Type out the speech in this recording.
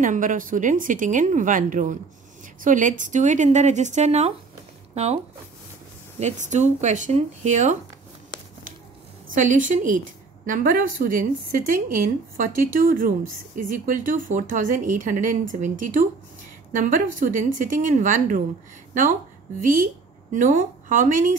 Number of students sitting in one room. So let's do it in the register now. Now let's do question here. Solution 8. Number of students sitting in 42 rooms is equal to 4872. Number of students sitting in one room. Now we know how many